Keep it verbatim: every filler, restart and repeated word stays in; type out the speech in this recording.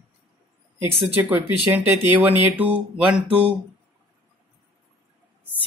एक्सचे coefficient आहेत a one a two one two.